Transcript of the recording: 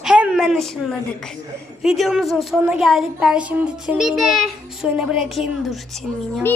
Hemen ışınladık. Videomuzun sonuna geldik. Ben şimdi Tinmini suyuna bırakayım. Dur Tinmini.